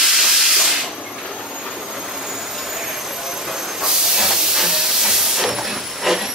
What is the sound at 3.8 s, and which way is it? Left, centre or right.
Hiss, centre.